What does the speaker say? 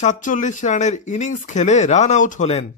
47 রানের ইনিংস খেলে run out হলেন।